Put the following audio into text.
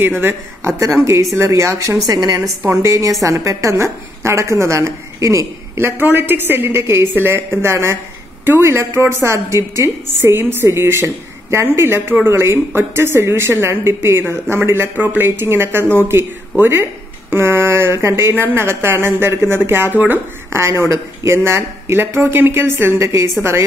ചെയ്യുന്നത്? അത്തരം കേസിലെ റിയാക്ഷൻസ് എങ്ങനെയാണ്? സ്പോണ്ടേനിയസ് ആണ്, പെട്ടെന്ന് നടക്കുന്നതാണ്. ഇനി ഇലക്ട്രോളിറ്റിക് സെല്ലിന്റെ കേസിൽ എന്താണ്? Two electrodes are dipped in same solution. രണ്ട് ഇലക്ട്രോഡുകളെയും ഒറ്റ സൊല്യൂഷനിലാണ് ഡിപ്പ് ചെയ്യുന്നത്. നമ്മുടെ ഇലക്ട്രോപ്ലേറ്റിങ്ങിനൊക്കെ നോക്കി ഒരു കണ്ടെയ്നറിനകത്താണ് എന്തെടുക്കുന്നത്? കാഥോഡും ആനോഡും. എന്നാൽ ഇലക്ട്രോ കെമിക്കൽ സെല്ലിന്റെ കേസ് പറയുക.